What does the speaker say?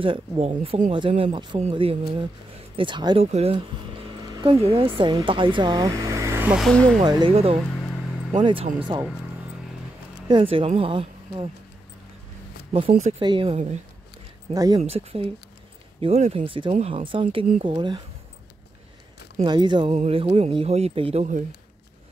隻黃蜂或者咩蜜蜂嗰啲咁樣咧，你踩到佢咧，跟住咧成大紮蜜蜂擁嚟你嗰度揾你尋仇。有陣時諗下，啊，蜜蜂識飛啊嘛，係咪？蟻又唔識飛。如果你平時就咁行山經過咧，蟻就你好容易可以避到佢。